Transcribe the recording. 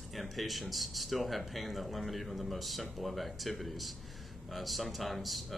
And patients still have pain that limit even the most simple of activities. Sometimes